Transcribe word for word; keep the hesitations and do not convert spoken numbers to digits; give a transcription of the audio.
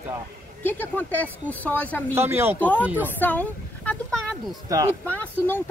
Tá. O que que acontece com soja, milho? Caminhão um pouquinho. Todos são adubados. Tá. E pasto não